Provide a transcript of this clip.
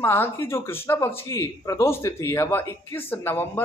माह की जो कृष्ण पक्ष की प्रदोष तिथि है वह 21 नवंबर।